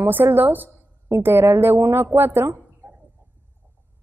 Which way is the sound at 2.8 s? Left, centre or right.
Right.